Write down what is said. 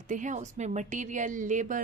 हैं, उसमें material, labour.